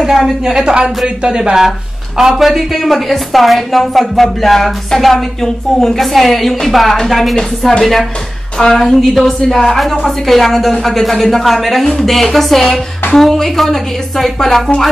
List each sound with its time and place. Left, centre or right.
0.4 s a woman's voice: centre